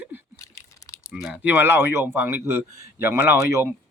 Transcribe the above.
นะที่มาเล่าให้โยมฟังนี่คือ อยากมาเล่าให้โยม